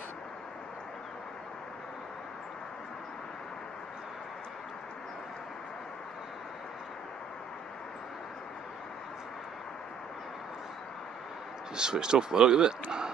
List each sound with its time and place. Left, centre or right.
11.7 s speech: centre